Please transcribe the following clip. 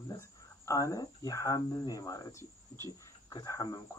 ኣነ ይሓምም እየ ማለት እዩ። ሕጂ ክትሓምም።